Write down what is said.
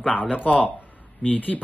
กล่าวแล้วก็มีที่